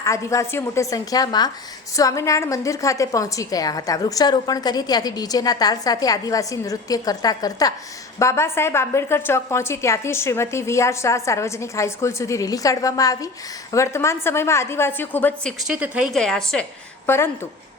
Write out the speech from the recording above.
આદિવાસીઓ મોટી સંખ્યામાં સ્વામિનારાયણ મંદિર ખાતે પહોંચી ગયા હતા. વૃક્ષારોપણ કરી ત્યાંથી ડીજેના તાલ સાથે આદિવાસી નૃત્ય કરતા કરતા બાબા સાહેબ આંબેડકર ચોક પહોંચી ત્યાંથી શ્રીમતી VR Shah સાર્વજનિક હાઈસ્કૂલ સુધી રેલી કાઢવામાં આવી. વર્તમાન સમયમાં આદિવાસીઓ ખૂબ જ શિક્ષિત થઈ ગયા છે, પરંતુ